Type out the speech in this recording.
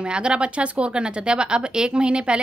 अगर आप अच्छा स्कोर करना चाहते हैं, अब एक महीने पहले।